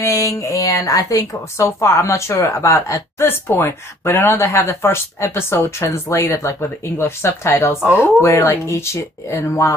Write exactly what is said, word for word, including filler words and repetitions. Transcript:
And I think so far, I'm not sure about at this point, but I know they have the first episode translated like with English subtitles, Oh. where like each and one.